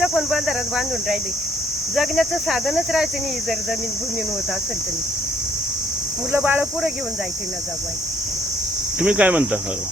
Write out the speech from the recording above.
पण बंधारात बांधून राहिले. जगण्याचं साधनच राहायचं नाही जर जमीन भूमीन होत असेल तर. मुलं बाळ पुढे घेऊन जायचे ना जगवायचे. तुम्ही काय म्हणता?